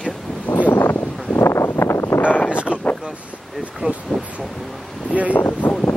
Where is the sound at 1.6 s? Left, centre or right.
Left.